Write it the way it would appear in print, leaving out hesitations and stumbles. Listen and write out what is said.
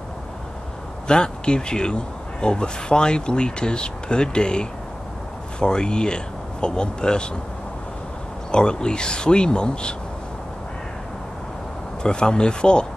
That gives you over 5 litres per day for a year for one person, or at least 3 months for a family of 4.